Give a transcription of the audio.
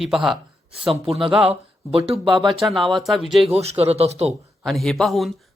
पहा, संपूर्ण गाव बटुक बाबाच्या नावाचा विजयघोष करत असतो आणि हे पाहून.